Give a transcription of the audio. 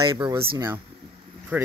Labor was, you know, pretty.